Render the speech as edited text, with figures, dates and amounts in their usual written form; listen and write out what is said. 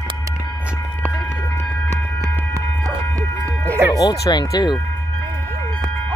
It's an old train too.